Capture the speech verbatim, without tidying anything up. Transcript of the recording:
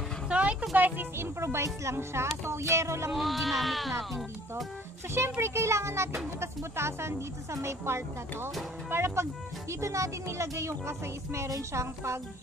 So, ito guys is improvise lang siya. So, yero lang yung ginamit natin dito. So, syempre, kailangan natin butas-butasan dito sa may part na to. Para pag dito natin nilagay yung kasoy is meron siyang pag